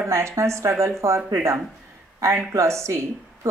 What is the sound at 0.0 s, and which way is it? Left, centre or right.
Speech, right.